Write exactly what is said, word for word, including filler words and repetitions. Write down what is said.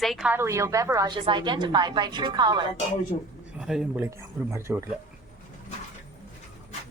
Coteliel Beverage is identified by Truecaller. സാറേ, ഞാൻ വിളിക്കാം, ഒരു മരിച്ച വീട്ടില.